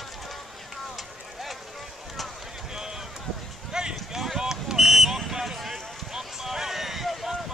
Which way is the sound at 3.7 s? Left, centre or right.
Centre.